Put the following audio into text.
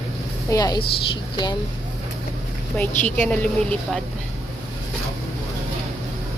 Kaya it's chicken. May chicken na lumilipad.